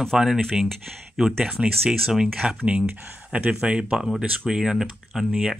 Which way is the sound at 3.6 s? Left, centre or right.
Centre.